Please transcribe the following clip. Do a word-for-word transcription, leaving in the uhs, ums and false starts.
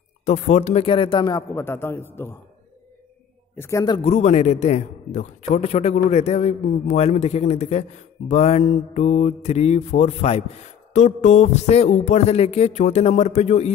तो फोर्थ में क्या रहता है मैं आपको बताता हूँ। देखो इसके अंदर गुरु बने रहते हैं, देखो छोटे छोटे गुरु रहते हैं, अभी मोबाइल में दिखे कि नहीं दिखे, one two three four five. तो टॉप से ऊपर से लेके चौथे नंबर पे जो।